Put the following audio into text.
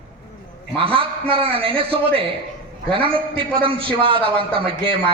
ಮಹಾತ್ಮರನ್ನ ನೆನೆಸುವುದೇ ಘನಮುಕ್ತಿ ಪದಂ ಶಿವಾದವಂತ ಮಗ್ಗೆ.